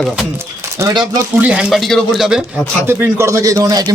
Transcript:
এটা আপনার তুলি হ্যান্ডবাটিকের ওপর যাবে, হাতে প্রিন্ট করা থাকে এই ধরনের আইটেম।